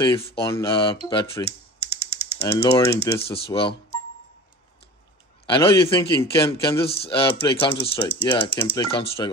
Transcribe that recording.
Save on battery and lowering this as well. I know you're thinking, can this play Counter-Strike? Yeah, I can play Counter-Strike.